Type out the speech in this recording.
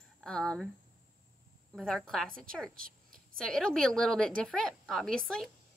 with our class at church. So it'll be a little bit different, obviously.